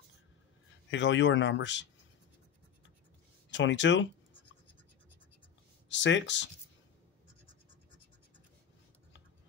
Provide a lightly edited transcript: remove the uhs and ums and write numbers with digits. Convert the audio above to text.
Here go your numbers. 22, 6,